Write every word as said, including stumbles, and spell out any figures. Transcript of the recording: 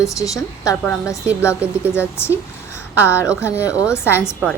Station. তারপর আমরা C ব্লকের দিকে যাচ্ছি, আর ওখানে ও সায়েন্স পড়ে।